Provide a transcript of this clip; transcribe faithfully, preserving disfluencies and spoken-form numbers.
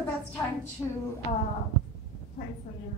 The best time to uh, plan for your